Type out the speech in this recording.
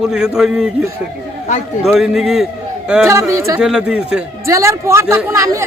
পুলিশে ধরে নিয়ে গিয়েছে, ধরে নিয়ে গিয়ে জেলে দিয়েছে। জেলে দিয়েছে। জেলের পর তখন আমি।